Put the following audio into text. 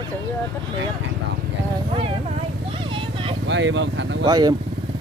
Sự cách biệt. An toàn. Nguy hiểm. Quá im không Thành nó quá im.